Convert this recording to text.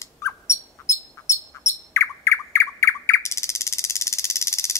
(no speech)